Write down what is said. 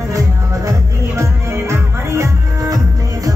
જોયા વગર જીવાય ના. મારી.